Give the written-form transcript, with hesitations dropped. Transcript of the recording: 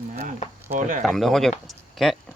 พอแล้ว ตำแล้วเขาจะแกะ